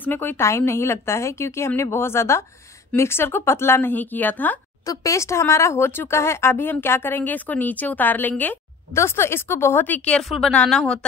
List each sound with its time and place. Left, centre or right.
0.0 s speech: centre